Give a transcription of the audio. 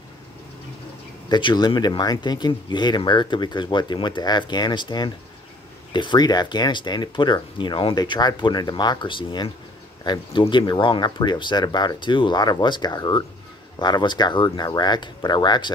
That's your limited mind thinking? You hate America because what? They went to Afghanistan? They freed Afghanistan. They put her, you know, they tried putting a democracy in. Don't get me wrong, I'm pretty upset about it too. A lot of us got hurt. A lot of us got hurt in Iraq, but Iraq's